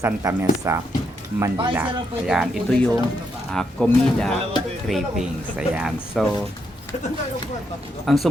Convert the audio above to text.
Santa Mesa, Manila. Ayan, ito yung Comida Cravings. Ayan, so ang